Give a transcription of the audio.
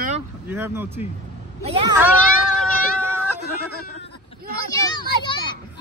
You have no teeth. Oh, yeah. You have no mustache.